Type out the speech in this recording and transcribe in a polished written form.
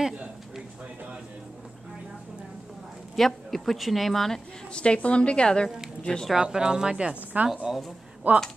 Yep, you put your name on it. Staple them together. Just drop it on my desk, huh? All of them? Well,